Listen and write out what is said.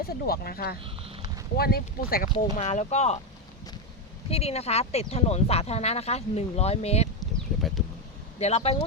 สะดวกนะคะเพราะว่านี้ปูใส่กระโปรงมาแล้วก็ที่ดินนะคะ ติดถนนสาธารณะนะคะ100 เมตร เดี๋ยวไปตรงนู้น เดี๋ยวเราไป